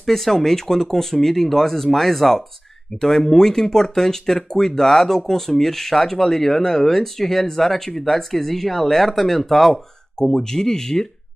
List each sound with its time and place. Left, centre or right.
0.0 s speech: centre
10.2 s speech: centre